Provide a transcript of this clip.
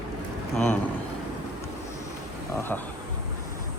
ആഹാ.